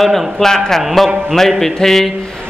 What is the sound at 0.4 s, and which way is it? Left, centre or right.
Speech, centre.